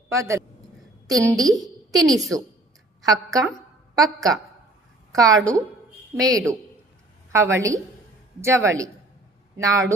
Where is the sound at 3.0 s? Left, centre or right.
Centre.